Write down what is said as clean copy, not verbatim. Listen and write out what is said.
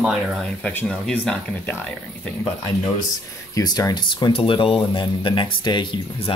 Minor eye infection though, he's not going to die or anything, but I noticed he was starting to squint a little, and then the next day his